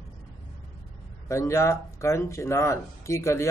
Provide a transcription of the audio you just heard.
कंचनार की कलियां।